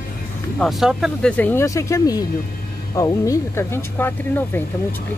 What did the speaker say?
Ó, só pelo desenho eu sei que é milho. Ó, o milho tá R$ 24,90. Multiplica.